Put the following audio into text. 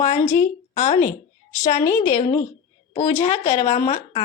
હનુમાનજી અને શનિદેવની પૂજા કરવામાં.